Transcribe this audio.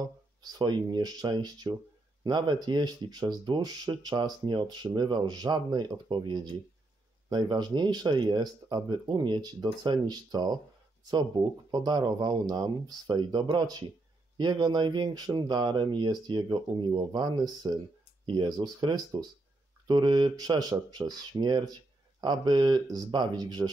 W swoim nieszczęściu, nawet jeśli przez dłuższy czas nie otrzymywał żadnej odpowiedzi. Najważniejsze jest, aby umieć docenić to, co Bóg podarował nam w swej dobroci. Jego największym darem jest Jego umiłowany Syn, Jezus Chrystus, który przeszedł przez śmierć, aby zbawić grzeszników.